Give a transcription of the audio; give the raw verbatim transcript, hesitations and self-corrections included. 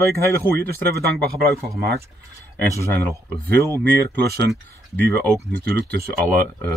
Week een hele goeie, dus daar hebben we dankbaar gebruik van gemaakt. En zo zijn er nog veel meer klussen die we ook natuurlijk tussen alle uh,